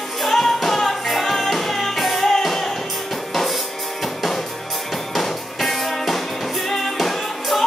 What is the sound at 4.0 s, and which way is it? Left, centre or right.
Music, centre.